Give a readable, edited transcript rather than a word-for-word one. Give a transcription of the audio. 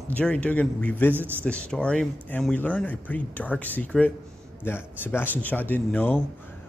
Gerry Duggan revisits this story, and we learn a pretty dark secret that Sebastian Shaw didn't know.